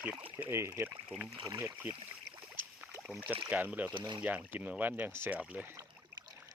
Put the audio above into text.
คลิปเอ้ยเฮ็ดผมเฮ็ดคลิป ผมจัดการมาแล้วตัวหนึงย่างกินเมื่อวานย่างแสบเลย